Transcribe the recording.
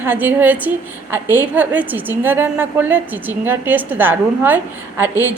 হাজির হয়েছি। আর এইভাবে চিচিঙ্গা রান্না করলে চিচিঙ্গা টেস্ট দারুণ হয়। আর এই